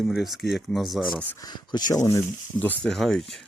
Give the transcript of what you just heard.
Володимирівські, як на зараз. Хоча вони достигають.